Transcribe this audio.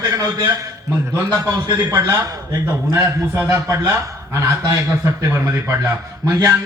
का नव्हते? मग दोनदा पाऊस कधी पडला? एकदा उन्हाळ्यात मुसळधार पडला आणि आता एकदा सप्टेंबर मध्ये पडला. मग या.